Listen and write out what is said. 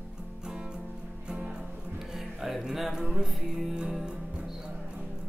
I have never refused.